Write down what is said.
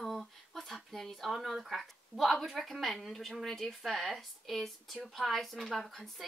Know what's happening, you all know the cracks. What I would recommend, which I'm going to do first, is to apply some of either concealer.